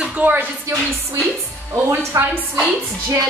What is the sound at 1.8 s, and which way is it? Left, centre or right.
Speech, right.